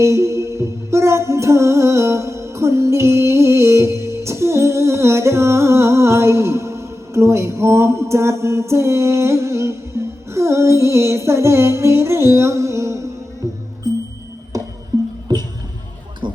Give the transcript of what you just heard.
รักเธอคนดีเชื่อได้ กล้วยหอมจัดแจง ให้แสดงในเรื่อง